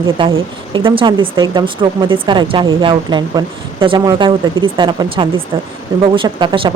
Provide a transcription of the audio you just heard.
घेत आहे. एकदम छान दिसतं. एकदम स्ट्रोकमध्येच करायचे आहे हे आउटलाईन पण, त्याच्यामुळे काय होतं की दिसताना पण छान दिसतं. तुम्ही बघू शकता कशा.